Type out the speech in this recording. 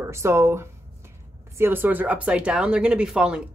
So see how the swords are upside down? They're going to be falling